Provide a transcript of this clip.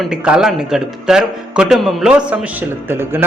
కాలాన్ని గడుపుతారు. కుటుంబంలో సమస్యలు తొలగున.